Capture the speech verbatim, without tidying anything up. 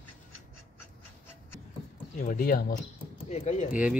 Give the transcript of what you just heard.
ये वड्डी है अमर। ये कही है। ये भी।